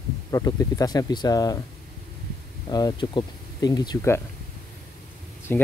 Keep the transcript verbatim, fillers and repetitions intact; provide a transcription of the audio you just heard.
Produktivitasnya bisa uh, cukup tinggi juga. Sehingga